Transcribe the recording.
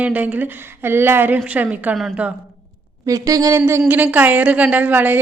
ഉണ്ടെങ്കിൽ എല്ലാവരും ക്ഷമിക്കണം കേട്ടോ. മിട്ടു ഇങ്ങനെ എന്തെങ്കിലും കയറ് കണ്ടാൽ വളരെ